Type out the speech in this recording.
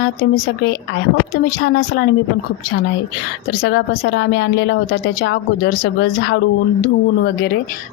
आहात तुम्ही सगळे? I hope तुम्ही छान असाल आणि मी पण खूप छान आहे. तर सगळा पसारा आम्ही आणलेला होता, त्याच्या अगोदर सगळं झाडून धुवून वगैरे.